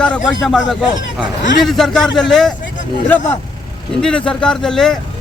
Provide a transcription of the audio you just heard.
ಘೋಷಣೆ ಮಾಡಬೇಕು. ಹಿಂದಿನ ಸರ್ಕಾರದಲ್ಲಿ ಇರಪ್ಪ, ಹಿಂದಿನ ಸರ್ಕಾರದಲ್ಲಿ.